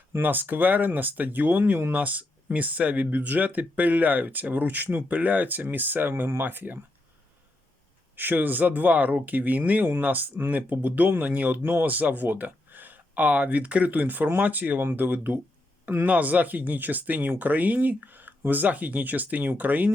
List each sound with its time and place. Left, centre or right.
0.2 s speech: right
8.1 s speech: right
16.0 s speech: right